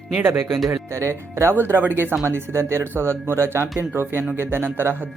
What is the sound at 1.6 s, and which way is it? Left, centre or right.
Speech, right.